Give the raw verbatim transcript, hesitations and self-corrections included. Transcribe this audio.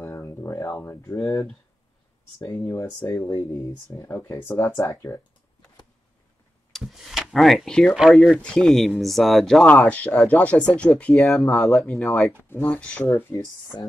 Real Madrid, Spain, U S A, ladies. Okay, so that's accurate. All right, here are your teams. Uh, Josh, uh, Josh, I sent you a P M. Uh, let me know. I'm not sure if you sent.